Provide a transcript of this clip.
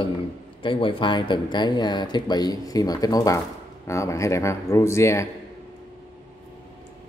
Từng cái wifi, từng cái thiết bị khi mà kết nối vào. Đó, bạn thấy đẹp không? Ruijie.